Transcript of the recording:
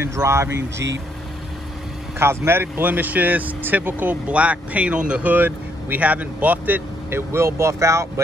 Driving Jeep. Cosmetic blemishes, typical black paint on the hood. We haven't buffed it. It will buff out, but